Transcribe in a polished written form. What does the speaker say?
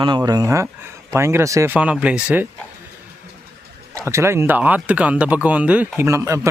வருங்க. பயங்கர சேஃபான பிளேஸு. ஆக்சுவலாக இந்த ஆற்றுக்கு அந்த பக்கம் வந்து இப்போ